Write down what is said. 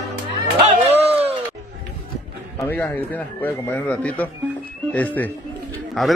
Amiga Agripina, voy a acompañar un ratito. A ver.